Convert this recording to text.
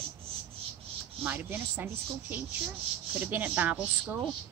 Might have been a Sunday school teacher, could have been at Bible school.